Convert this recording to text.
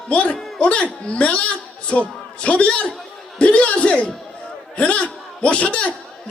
মোর ওটা মেলা ছবি আর ভিডিও আছে, হেনা মোর সাথে।